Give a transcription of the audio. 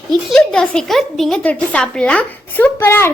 இட்லி தோசைக்கு நீங்கள் தொட்டு சாப்பிடலாம். சூப்பராக.